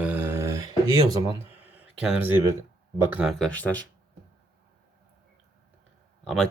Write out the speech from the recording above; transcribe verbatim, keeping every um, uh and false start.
Ee, iyi o zaman. Kendinize iyi bakın arkadaşlar. Ama